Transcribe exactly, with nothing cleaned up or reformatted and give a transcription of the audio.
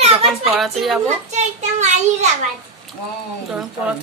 যখন পড়াতে যাব, যখন পড়াতে।